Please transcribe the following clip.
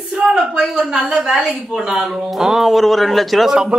இஸ்ரோல போய் ஒரு நல்ல வேலைக்கு போனாலும் ஒரு 2 லட்ச ரூபா சம்பளம்.